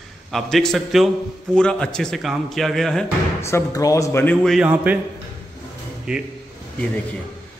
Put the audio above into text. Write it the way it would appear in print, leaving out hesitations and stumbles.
आप देख सकते हो पूरा अच्छे से काम किया गया है, सब ड्रॉज बने हुए हैं यहाँ पे। ये देखिए।